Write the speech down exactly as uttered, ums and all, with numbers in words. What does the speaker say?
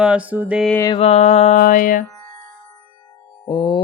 വാസുദേവായ.